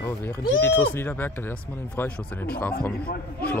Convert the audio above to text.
So, während hier die TuS Niederberg dann erstmal den Freischuss in den Strafraum.